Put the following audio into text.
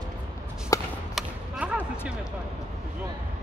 А, зачем я так?